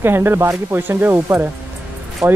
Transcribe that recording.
Handle bar की position जो है ऊपर है और।